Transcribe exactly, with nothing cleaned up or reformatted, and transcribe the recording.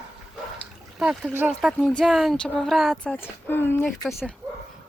Tak, także ostatni dzień, trzeba wracać. Mm, nie chce się.